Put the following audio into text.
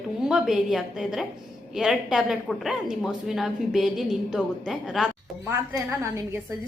ತುಂಬ ಬೇದಿ ಆಗ್ತಾಯಿದ್ರೆ 2 ಟ್ಯಾಬ್ಲೆಟ್ ಕೊಟ್ಟರೆ ನಿಮ್ಮ ಹಸುವಿನ ಬೇದಿ ನಿಂತೋಗುತ್ತೆ. ಮಾತ್ರೆನ ನಾನು ನಿಮಗೆ ಸಜೆಸ್ಟ್.